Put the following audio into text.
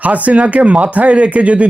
হাসিনাকে মাথায় রেখে যদি